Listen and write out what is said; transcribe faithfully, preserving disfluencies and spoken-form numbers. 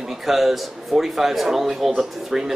Because forty-fives can only hold up to three minutes.